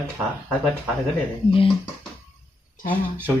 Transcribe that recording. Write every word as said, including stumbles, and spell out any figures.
插，还给我插这个来的。你看，插上。手。